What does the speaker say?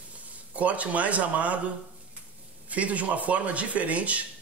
Corte mais amado, feito de uma forma diferente.